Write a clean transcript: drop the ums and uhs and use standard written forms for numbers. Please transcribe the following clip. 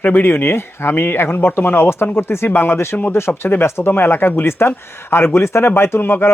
Video নিয়ে। আমি এখন বর্তমানে অবস্থান করতেছি বাংলাদেশের মধ্যে সবচেয়ে ব্যস্ততম এলাকা গুলিস্তান। আর গুলিস্তানে বাইতুল মোকাররম।